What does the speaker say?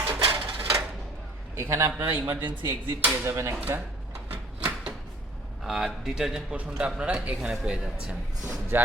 এখানে আপনারা emergency exit পেয়ে যাবেন একটা, আর ডিটারজেন্ট পোর্শনটা আপনারা এখানে পেয়ে যাচ্ছেন। যার